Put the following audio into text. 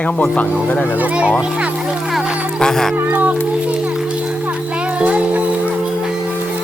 ข้างบนฝั่งนู้นก็ได้นะลูกอ๋อ หักอันนี้หัก อาหัก แม่เอ้ย